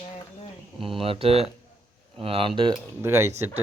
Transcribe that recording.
എന്നിട്ട് ആണ്ട് ഇത് കഴിച്ചിട്ട്.